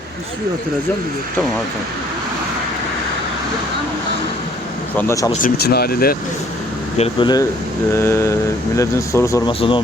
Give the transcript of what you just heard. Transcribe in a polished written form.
Bir su yatıracağım bir. Tamam abi, tamam. Şu anda çalıştığım için haliyle gelip böyle milletin soru sorması normal.